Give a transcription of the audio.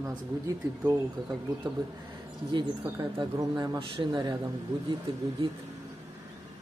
Нас гудит и долго, как будто бы едет какая-то огромная машина рядом, гудит и гудит.